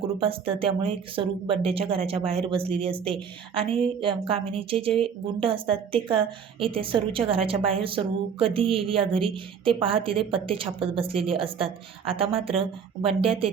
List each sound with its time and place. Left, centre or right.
0.2 s a woman's voice: right